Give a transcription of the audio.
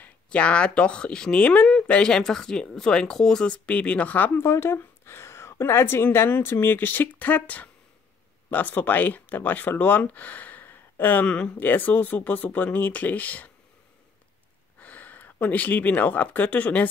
Ja, doch, ich nehme ihn, weil ich einfach so ein großes Baby noch haben wollte. Und als sie ihn dann zu mir geschickt hat, war es vorbei. Da war ich verloren. Er ist so super, super niedlich. Und ich liebe ihn auch abgöttisch. Und er ist